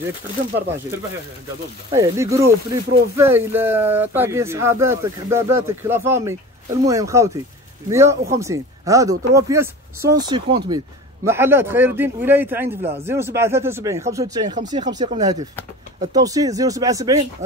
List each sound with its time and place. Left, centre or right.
1.9 s speech: centre